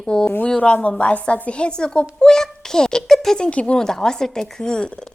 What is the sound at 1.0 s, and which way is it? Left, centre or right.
Speech, left.